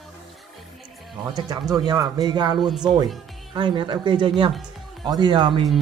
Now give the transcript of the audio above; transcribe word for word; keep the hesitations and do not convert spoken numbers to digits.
Đó, chắc chắn rồi anh em ạ, mega luôn rồi. Hai mét ok cho anh em. Đó thì uh, mình.